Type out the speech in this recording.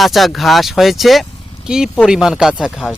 কাঁচা ঘাস হয়েছে, কি পরিমাণ কাঁচা ঘাস।